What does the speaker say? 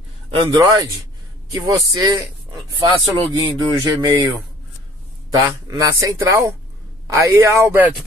Android, que você faça o login do Gmail, tá? Na central. Aí, Alberto,